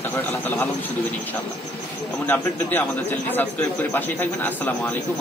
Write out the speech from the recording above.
করেন, আল্লাহ তাআলা ভালো কিছু দিবেন ইনশাআল্লাহ। এমন আপডেট পেতে আমাদের চ্যানেলটি সাবস্ক্রাইব করে পাশেই থাকবেন। আসসালামু আলাইকুম।